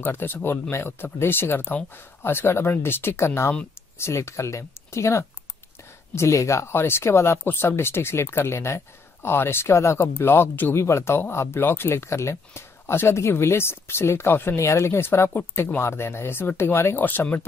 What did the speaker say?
करते हैं, सपोज मैं उत्तर प्रदेश से करता हूँ, और इसके बाद अपने डिस्ट्रिक्ट का नाम सिलेक्ट कर लें, ठीक है ना, जिले का। और इसके बाद आपको सब डिस्ट्रिक्ट सिलेक्ट कर लेना है। और इसके बाद आपका ब्लॉक जो भी पड़ता हो आप ब्लॉक सिलेक्ट कर लें। और इसके बाद देखिए विलेज सिलेक्ट का ऑप्शन नहीं आ रहा, लेकिन इस पर आपको टिक मार देना है। जैसे टिक मारेंगे और सबमिट।